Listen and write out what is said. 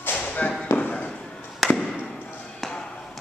Go back to your hat.